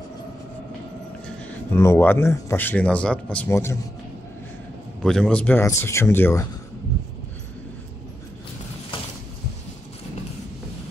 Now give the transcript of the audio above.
Ну ладно, пошли назад, посмотрим. Будем разбираться, в чем дело.